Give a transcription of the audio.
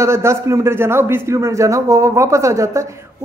10 kilometre जाना हो, 20 kilometre जाना हो, वो वापस आ जाता है।